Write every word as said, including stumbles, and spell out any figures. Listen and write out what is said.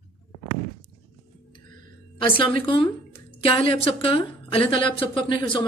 अस्सलाम वालेकुम, क्या हाल है आप सबका? अल्लाह ताला आप सबको अपने हिफ्ज़।